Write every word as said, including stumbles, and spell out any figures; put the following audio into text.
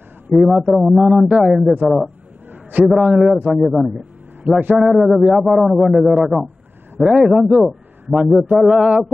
ఈ మాత్రం ఉన్నానంటే ఆయనదే చలవ. సీతారామరాజు గారి సంగీతానికి. లక్ష్మణ్ గారి ఏదో వ్యాపారం అనుకోండి, ఏదో రకం. రే సంచు మంజుతల.